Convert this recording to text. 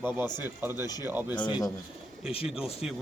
Babası, kardeşi, abisi, Evet abi. eşi, dostu.